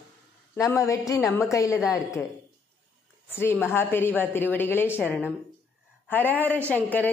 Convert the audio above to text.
நம்ம வெற்றி நம்ம கையில தான் இருக்கு. ஸ்ரீ மகாபெரிவா திருவடிகளே சரணம். ஹரஹர சங்கர.